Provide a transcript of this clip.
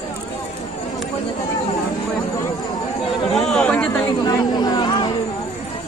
கொஞ்சம் தள்ளி.